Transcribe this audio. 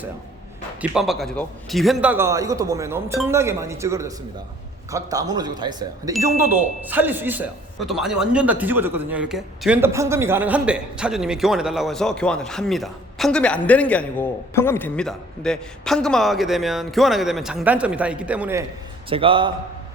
뒷밤바까지도. 뒤 휀다가 이것도 보면 엄청나게 많이 찌그러졌습니다. 각 다 무너지고 다 했어요. 근데 이 정도도 살릴 수 있어요. 이것도 많이 완전 다 뒤집어졌거든요. 이렇게 뒤 휀다 판금이 가능한데 차주님이 교환해달라고 해서 교환을 합니다. 판금이 안 되는 게 아니고 판금이 됩니다. 근데 판금하게 되면, 교환하게 되면 장단점이 다 있기 때문에 제가